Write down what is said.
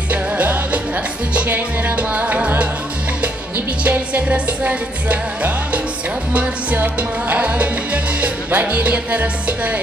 Как случайный роман. Не печалься, красавица, все обман, все обман. Два билета растаяли.